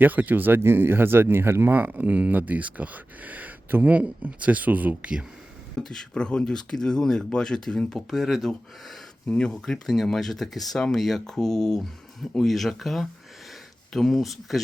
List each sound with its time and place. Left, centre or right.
0.0 s speech: right
5.7 s speech: centre